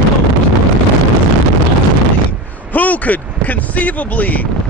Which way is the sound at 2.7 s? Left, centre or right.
Left.